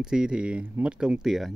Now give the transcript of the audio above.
Chi thì mất công tỉa.